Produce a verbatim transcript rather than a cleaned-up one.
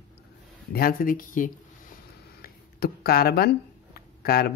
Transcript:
ध्यान से देखिए, तो कार्बन कार्बन।